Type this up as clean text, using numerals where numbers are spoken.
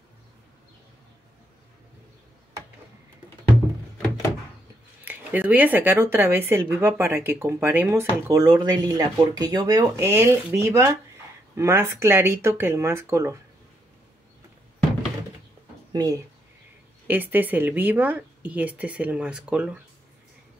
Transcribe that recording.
Les voy a sacar otra vez el Viva para que comparemos el color de lila, porque yo veo el Viva más clarito que el más color. Miren, este es el Viva y este es el más color.